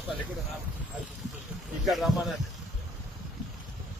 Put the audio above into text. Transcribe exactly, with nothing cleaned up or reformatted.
ఇక్కడ రమ్మనండి.